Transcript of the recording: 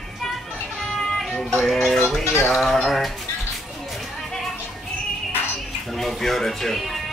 Where we are. And love Yoda too.